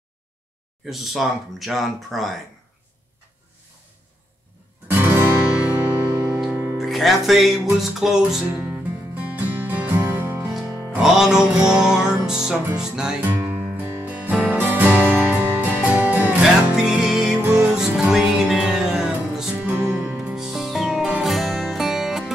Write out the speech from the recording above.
Here's a song from John Prine. The cafe was closing on a warm summer's night. Kathy was cleaning the spoons.